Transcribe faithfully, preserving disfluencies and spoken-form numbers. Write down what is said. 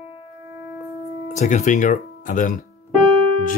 Second finger, and then G.